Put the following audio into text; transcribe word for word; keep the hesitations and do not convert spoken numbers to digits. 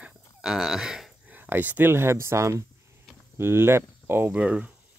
Uh, I still have some leftover.